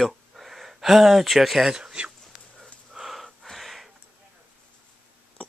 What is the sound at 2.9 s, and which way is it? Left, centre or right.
Wheeze, centre.